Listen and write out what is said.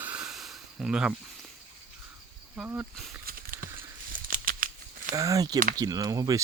ผมดูครับ เก็บไปกินแล้วผมไป